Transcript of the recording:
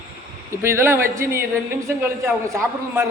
இப்போ இதெல்லாம் வச்சு நீ 2 நிமிஷம் கழித்து அவங்க சாப்பிட்றது மாதிரி.